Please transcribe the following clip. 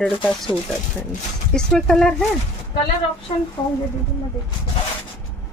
का सूट है फ्रेंड्स। इसमें कलर है? कलर ऑप्शन होंगे दीदी, मैं देखती हूँ।